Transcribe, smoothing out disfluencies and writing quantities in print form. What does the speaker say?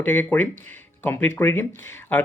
আগতীয়াকৈ কৰিম, কমপ্লিট কৰি দিম। আৰু।